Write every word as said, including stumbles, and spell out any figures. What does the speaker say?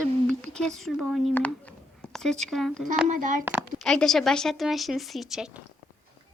Bir, bir kez şunu bir oynayayım ya. Ses çıkaran tabii. Tamam, hadi artık. Arkadaşlar, başlattım ben, şimdi suyu çek.